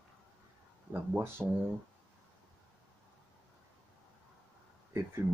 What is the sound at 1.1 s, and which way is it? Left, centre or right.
Speech, right.